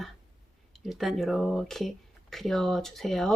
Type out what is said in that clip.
일단 이렇게 그려주세요.